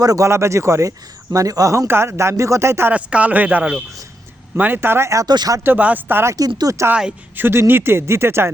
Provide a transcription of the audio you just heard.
বড় গলাবাজি করে, মানে অহংকার দাম্ভিকতায় তারা কাল হয়ে দাঁড়ালো। মানে তারা এত স্বার্থবাজ, তারা কিন্তু চায় শুধু নিতে, দিতে চায় না।